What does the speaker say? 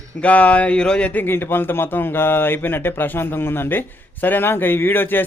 ఇంకా ఈ రోజు అయితే ఇంక ఇంటి పనులతో మొత్తం ఇంకా అయిపోయినట్టే, ప్రశాంతంగా ఉందండి. సరేనా? ఇంకా ఈ వీడియో వచ్చేసి.